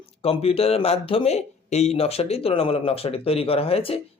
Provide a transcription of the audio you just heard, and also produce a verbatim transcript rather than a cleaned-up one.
কম্পিউটারের মাধ্যমে এই নকশাটি, তুলনামূলক নকশাটি তৈরি করা হয়েছে।